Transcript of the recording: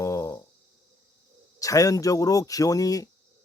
자연적으로 기온이